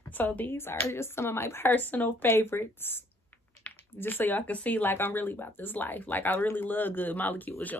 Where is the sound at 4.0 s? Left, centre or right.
Left.